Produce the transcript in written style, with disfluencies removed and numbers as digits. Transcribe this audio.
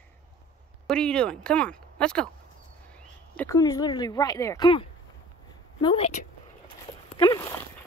What are you doing? Come on, let's go. The coon is literally right there. Come on. Move it. Come on.